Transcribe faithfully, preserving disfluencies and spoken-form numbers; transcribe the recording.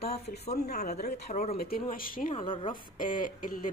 في الفرن على درجة حرارة مئتين وعشرين على الرف اللي.